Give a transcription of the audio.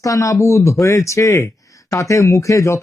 নাস্তানাবুদ হয়েছে, তাতে মুখে যত।